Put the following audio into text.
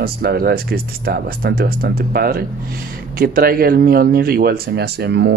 La verdad es que este está bastante, bastante padre. Que traiga el Mjolnir igual se me hace muy,